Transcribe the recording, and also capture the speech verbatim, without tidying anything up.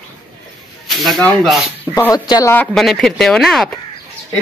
लगाऊंगा। बहुत चालाक बने फिरते हो ना आप।